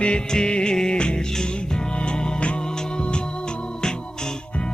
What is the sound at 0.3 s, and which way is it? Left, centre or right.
Music, left.